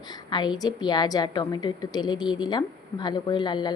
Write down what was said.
আর এই যে পেঁয়াজ আর টমেটো একটু তেলে দিয়ে দিলাম, ভালো করে লাল লাল।